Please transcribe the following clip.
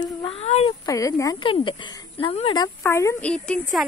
വാഴപ്പഴം ഞാൻ കണ്ട്. നമ്മുടെ പഴം ഈറ്റിംഗ്.